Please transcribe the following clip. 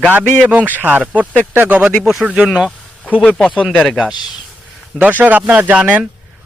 গাভী এবং ষাঁড় প্রত্যেকটা গবাদি পশুর জন্য খুবই পছন্দের ঘাস। দর্শক, আপনারা জানেন।